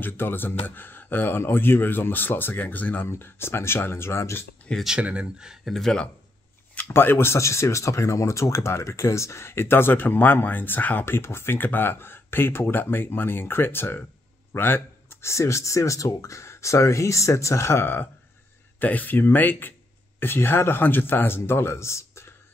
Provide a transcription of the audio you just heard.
On the or euros on the slots again, because you know I'm in Spanish islands, right? I'm just here chilling in the villa. But it was such a serious topic, and I want to talk about it because it does open my mind to how people think about people that make money in crypto, right? Serious, serious talk. So he said to her that if you had $100,000,